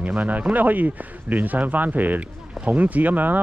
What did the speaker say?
咁樣啦。咁你可以聯想翻，譬如孔子咁樣啦。